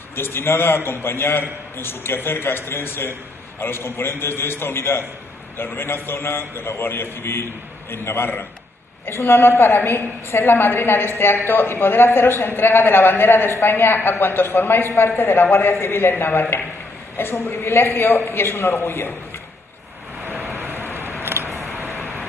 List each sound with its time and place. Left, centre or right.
0.1 s a woman's voice: left
20.2 s vehicle: right
21.2 s a sound: right